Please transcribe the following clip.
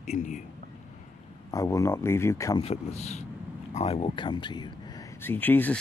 in you. I will not leave you comfortless. I will come to you. See, Jesus